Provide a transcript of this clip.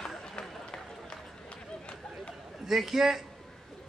देखिए।